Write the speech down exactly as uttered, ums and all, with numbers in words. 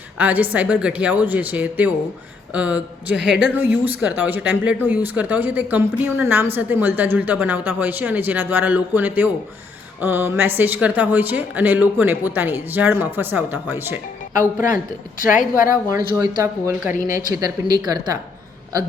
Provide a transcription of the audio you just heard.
આ જે સાયબર ગઠિયાઓ જે છે તેઓ અ, જે હેડરનો યુઝ કરતા હોય છે, ટેમ્પલેટનો યુઝ કરતા હોય છે, તે કંપનીઓના નામ સાથે મળતા જુલતા બનાવતા હોય છે અને જેના દ્વારા લોકોને તેઓ મેસેજ કરતા હોય છે અને લોકોને પોતાની જાળમાં ફસાવતા હોય છે. આ ઉપરાંત ટ્રાય દ્વારા વણજોઈતા કોલ કરીને છેતરપિંડી કરતા.